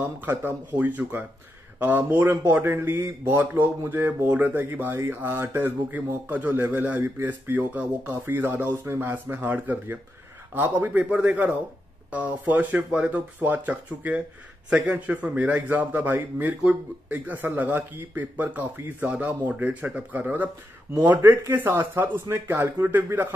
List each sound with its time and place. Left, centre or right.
0.0 s speech: right